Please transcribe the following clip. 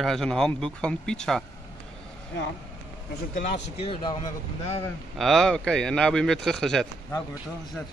Hij is een handboek van pizza. Ja, dat was ook de laatste keer, daarom heb ik hem daar. Ah, oké. En nou heb je hem weer teruggezet. Nou heb ik hem weer teruggezet.